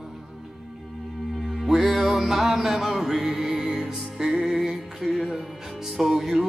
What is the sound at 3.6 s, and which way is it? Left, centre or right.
Music, right.